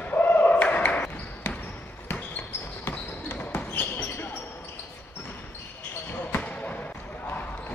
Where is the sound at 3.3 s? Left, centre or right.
Left.